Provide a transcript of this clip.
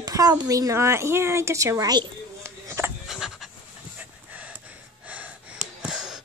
Probably not. Yeah, I guess you're right.